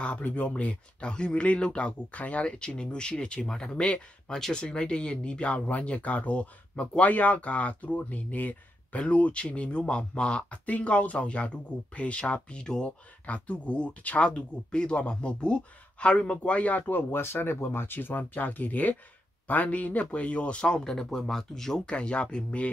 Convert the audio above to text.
ဘယ်လိုပြောမလဲဒါ humiliate လုပ်တာကိုခံရတဲ့အခြေအနေမျိုးရှိတဲ့ချိန်မှာဒါပေမဲ့ Manchester United ရဲ့နည်းပြ Rangnick ကတော့ Maguire ကသူတို့အနေနဲ့ဘယ်လိုအခြေအနေမျိုးမှာမှအသင်းခေါင်းဆောင်ရာထူးကိုဖယ်ရှားပြီးတော့ဒါသူ့ကိုတခြားသူကိုပေးသွားမှာမဟုတ်ဘူး။ Harry Maguire အတွက် West Ham နဲ့ပွဲမှာခြေစွမ်းပြခဲ့တယ်။ဘန်လီနဲ့ပွဲရောဆောင်းတန်နဲ့ပွဲမှာသူရုန်းကန်ရပေမဲ့